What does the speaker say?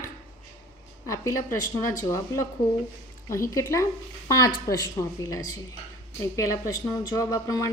આપેલા પ્રશ્નોના જવાબ લખો. અહીં કેટલા? પાંચ પ્રશ્નો આપેલા છે. તો પહેલા પ્રશ્નનો જવાબ આ પ્રમાણે.